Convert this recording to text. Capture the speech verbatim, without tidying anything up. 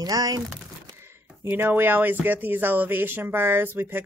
You know we always get these elevation bars. We picked